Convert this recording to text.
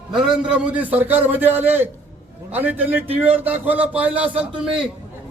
नरेंद्र मोदी सरकारमध्ये आले आणि त्यांनी टीव्हीवर दाखवलं, पाहिलं असेल तुम्ही.